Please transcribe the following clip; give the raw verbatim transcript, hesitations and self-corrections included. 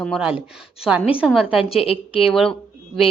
आलं. स्वामी समर्थांचे एक केवळ.